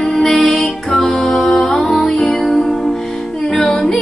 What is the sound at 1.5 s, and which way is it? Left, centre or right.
Music, left.